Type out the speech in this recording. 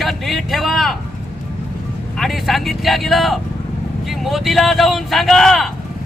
नीट ठेवा. आणि सांगितल्या गेलं की मोदीला जाऊन सांगा.